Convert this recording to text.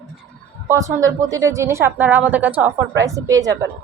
পছন্দের প্রতিটা জিনিস আপনারা আমাদের কাছে অফার প্রাইসে পেয়ে যাবেন।